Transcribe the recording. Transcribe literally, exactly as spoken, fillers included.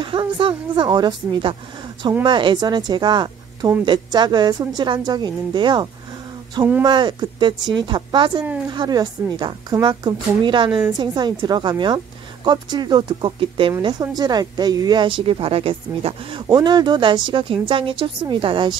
항상 항상 어렵습니다. 정말 예전에 제가 돔 네 짝을 손질한 적이 있는데요. 정말 그때 진이 다 빠진 하루였습니다. 그만큼 돔이라는 생선이 들어가면 껍질도 두껍기 때문에 손질할 때 유의하시길 바라겠습니다. 오늘도 날씨가 굉장히 춥습니다. 날씨